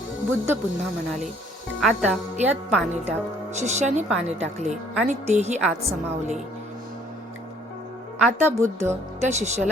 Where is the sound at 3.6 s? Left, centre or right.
Right.